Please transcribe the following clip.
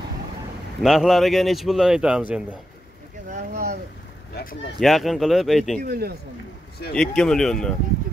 Narxlariga necha puldan aytamiz endi? Aka, narxlar Yaqin qilib ayting. 2 million so'm. 2 milliondan.